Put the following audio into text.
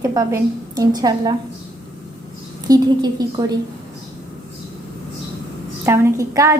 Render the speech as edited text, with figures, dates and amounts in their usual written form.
পাবেন ইনশাল্লাহ কি থেকে কি করি। তার মানে কি কাজ।